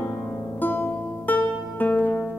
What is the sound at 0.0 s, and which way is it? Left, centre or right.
Music, left.